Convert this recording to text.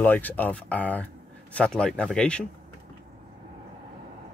Likes of our satellite navigation.